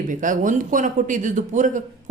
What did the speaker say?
ಬೇಕು. ಆಗ ಒಂದು ಕೋನ ಕೊಟ್ಟು ಇದ್ರದ್ದು ಪೂರಕ.